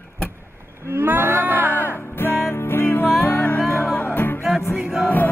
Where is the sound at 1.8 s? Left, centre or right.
Left.